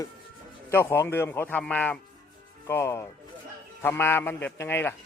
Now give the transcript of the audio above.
เจ้าของเดิมเขาทำมา ก็ ทำมามันแบบยังไงล่ะ